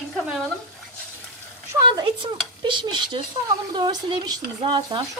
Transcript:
Kameramanım. Şu anda etim pişmişti. Soğanımı da örselemiştim zaten. Şu